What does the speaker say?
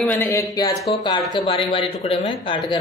मैंने एक प्याज को काट के बारीक बारीक टुकड़े में काट कर।